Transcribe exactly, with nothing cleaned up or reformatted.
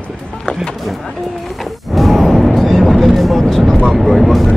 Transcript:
Wow. Yung ganyan mga gusto ng Mango, yung mga.